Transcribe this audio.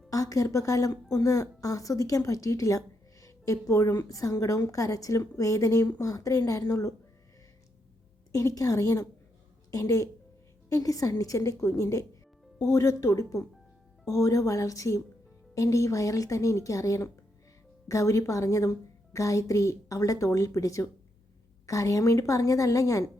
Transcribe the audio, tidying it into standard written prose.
ആ ഗർഭകാലം ഒന്ന് ആസ്വദിക്കാൻ പറ്റിയിട്ടില്ല. എപ്പോഴും സങ്കടവും കരച്ചിലും വേദനയും മാത്രമേ ഉണ്ടായിരുന്നുള്ളൂ. എനിക്കറിയണം എന്റെ സണ്ണിച്ചന്റെ കുഞ്ഞിന്റെ ഓരോ തുടിപ്പും ഓരോ വളർച്ചയും എന്റെ ഈ വയറിൽ തന്നെ എനിക്കറിയണം. ഗൗരി പറഞ്ഞതും ഗായത്രി അവളുടെ തോളിൽ പിടിച്ചു. കരയാൻ വേണ്ടി പറഞ്ഞതല്ല ഞാൻ.